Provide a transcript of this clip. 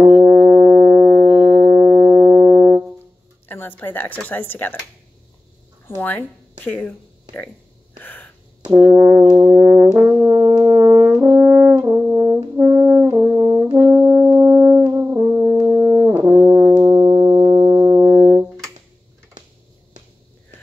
And let's play the exercise together. 1, 2, 3.